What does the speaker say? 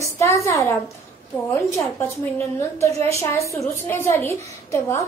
नुसताच आराम. पण 4-5 महिन्यांनंतर जेव्हा शाळा सुरूच नाही झाली तेव्हा.